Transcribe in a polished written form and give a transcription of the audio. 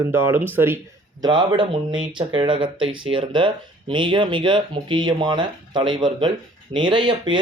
இருந்தாலும் சரி, திராவிட முன்னேற்ற கழகத்தை சேர்ந்த மிக மிக முக்கியமான தலைவர்கள் நிறைய பேர்.